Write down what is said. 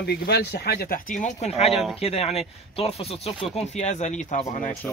بيقبلش حاجة تحتيه، ممكن حاجة كده يعني ترفس وتسك ويكون في اذى ليه طبعا أكيد.